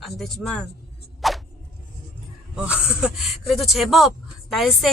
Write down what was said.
안 되지만 그래도 제법 날색.